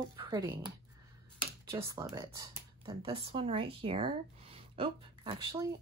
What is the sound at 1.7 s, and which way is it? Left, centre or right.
Speech, centre.